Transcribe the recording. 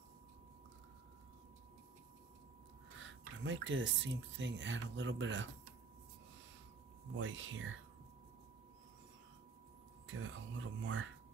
I might do the same thing, add a little bit of white here. Give it a little more.